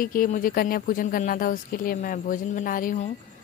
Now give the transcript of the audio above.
कि मुझे कन्या पूजन करना था, उसके लिए मैं भोजन बना रही हूँ।